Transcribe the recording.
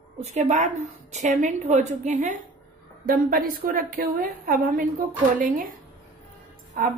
उसके बाद 6 मिनट हो चुके हैं दम पर इसको रखे हुए। अब हम इनको खोलेंगे। आप